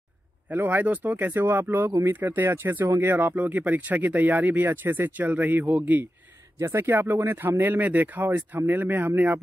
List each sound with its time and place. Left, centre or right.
0.5 s speech: right
6.6 s speech: right
6.9 s speech: right